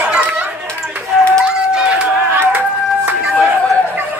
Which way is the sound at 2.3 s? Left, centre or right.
Right.